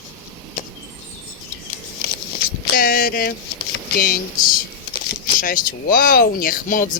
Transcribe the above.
4, 5, 6. Wow, niech moc.